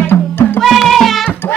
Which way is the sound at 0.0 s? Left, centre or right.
Left.